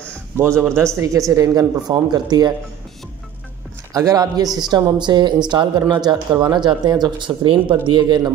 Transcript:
बहुत ज़बरदस्त तरीके से rain gun perform करती है। अगर आप ये सिस्टम हमसे इंस्टॉल करवाना चाहते हैं तो स्क्रीन पर दिए गए।